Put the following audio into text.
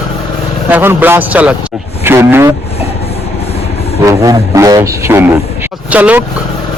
এখন ব্রাশ চালাচ্ছে। চালক এখন ব্রাশ চালাচ্ছে। চালক।